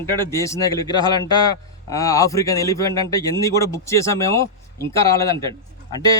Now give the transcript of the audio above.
అంటాడు, దేశ నాయకుల విగ్రహాలంట, ఆఫ్రికన్ ఎలిఫెంట్ అంటే ఇవన్నీ కూడా బుక్ చేసాం మేము, ఇంకా రాలేదంటాడు. అంటే.